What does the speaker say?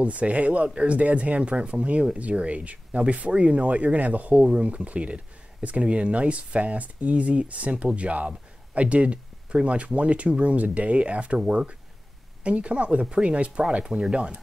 To say, hey, look, there's Dad's handprint from when he was your age. Now, before you know it, you're going to have the whole room completed. It's going to be a nice, fast, easy, simple job. I did pretty much 1 to 2 rooms a day after work, and you come out with a pretty nice product when you're done.